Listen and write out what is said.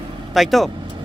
তাই তো?